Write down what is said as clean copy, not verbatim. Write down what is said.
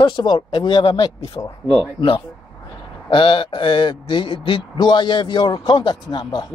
First of all, have we ever met before? No. No. Do I have your contact number?